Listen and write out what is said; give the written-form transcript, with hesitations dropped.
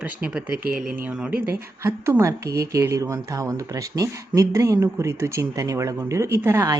ಪ್ರಶ್ನೆ ಪತ್ರಿಕೆಯಲ್ಲಿ ನೀವು ನೋಡಿದರೆ 10 ಮಾರ್ಕಿಗೆ ಕೇಳಿರುವಂತಹ ಒಂದು ಪ್ರಶ್ನೆ, ನಿದ್ರೆಯನ್ನು ಕುರಿತು ಚಿಂತನೆ ಒಳಗೊಂಡಿರುವ ಇತರ.